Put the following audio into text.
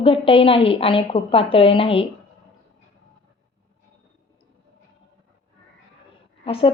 घट्टही नाही आणि खूप पातळही नाही. असं.